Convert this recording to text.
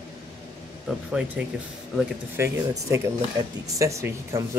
But before I take a look at the figure, let's take a look at the accessory he comes with.